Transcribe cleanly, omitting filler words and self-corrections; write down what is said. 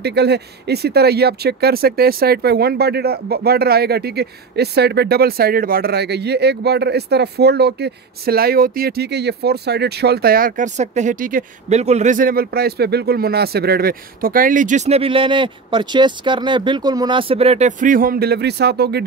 Article है। इसी तरह ये आप चेक कर सकते हैं, इस साइड पे one border आएगा, ठीक है, इस साइड पे double sided border आएगा। ये एक बॉर्डर इस तरह फोल्ड होके सिलाई होती है, ठीक है। ये four sided shawl तैयार कर सकते हैं, ठीक है, बिल्कुल रीजनेबल प्राइस पे, बिल्कुल मुनासिब रेट पे। तो काइंडली जिसने भी लेने परचेस करने, बिल्कुल मुनासिब रेट है, free home delivery साथ होगी।